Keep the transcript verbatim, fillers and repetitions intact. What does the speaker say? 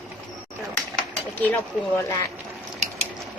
เมื่อกี้เราปรุงรสแล้ว